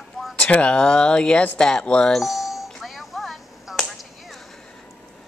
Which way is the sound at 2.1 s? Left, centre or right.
Centre.